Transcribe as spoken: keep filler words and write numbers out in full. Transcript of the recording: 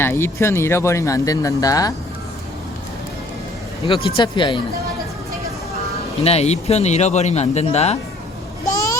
이 표는 잃어버리면 안 된단다. 이거 기차표야, 이나. 이나, 이 표는 잃어버리면 안 된다. 네.